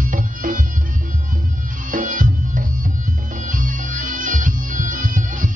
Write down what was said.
(no speech)